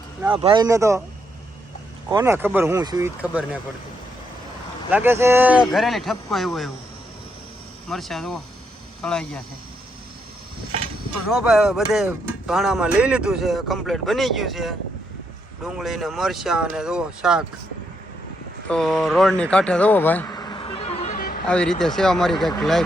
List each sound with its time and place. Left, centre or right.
0.3 s speech: centre
2.0 s speech: centre
4.9 s speech: centre
7.9 s speech: centre
11.3 s speech: centre
18.7 s speech: centre; by 21.4 s left
21.4 s speech: centre